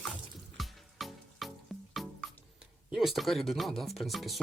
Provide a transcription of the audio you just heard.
І ось така рідина, да, в принципі,